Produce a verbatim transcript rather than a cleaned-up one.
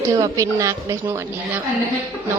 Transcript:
ถือว่าเป็นหนักเลยหนวดนี่เนาะ.